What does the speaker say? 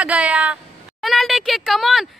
गया। Penalty kick, come on.